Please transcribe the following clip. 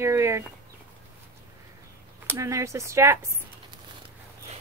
You're weird. And then there's the straps.